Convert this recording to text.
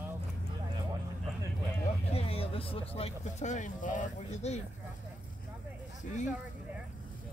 Okay, this looks like the time, Bob. What do you think? See?